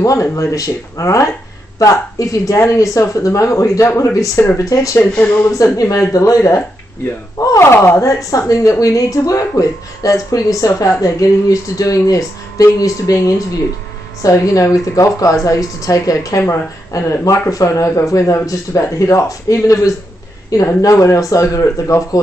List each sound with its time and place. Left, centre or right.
0.0 s a woman's voice: left